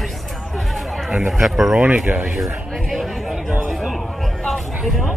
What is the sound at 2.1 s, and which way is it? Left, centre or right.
Speech, centre.